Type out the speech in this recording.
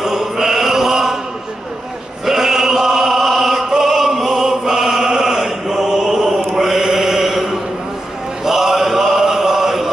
Vê lá como venho eu. Lai, lai, lai.